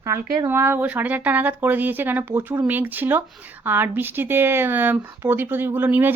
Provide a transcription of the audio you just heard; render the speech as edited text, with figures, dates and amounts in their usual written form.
কালকে তোমার ওই 4:30 নাগাদ করে দিয়েছে, কেন প্রচুর মেঘ ছিল আর বৃষ্টিতে প্রদীপগুলো নিভে।